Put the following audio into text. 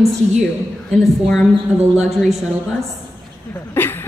To you in the form of a luxury shuttle bus.